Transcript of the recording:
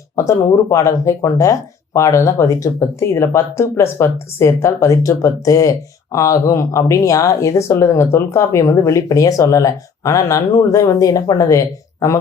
மொத்தம் 100 பாடல்களை கொண்ட பாடல் தான் பதிற்றுப்பத்து. இதில் 10 + 10 சேர்த்தால் பதிற்றுப்பத்து ஆகும் அப்படின்னு எது சொல்லுதுங்க? தொல்காப்பியம் வந்து வெளிப்படையாக சொல்லலை. ஆனால் நன்னூல் தான் வந்து என்ன பண்ணுது?